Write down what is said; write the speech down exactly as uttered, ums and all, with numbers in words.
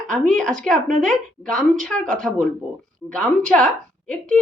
আমি আজকে আপনাদের গামছার কথা বলবো। গামছা একটি।